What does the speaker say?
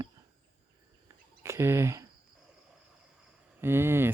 โอเค นี่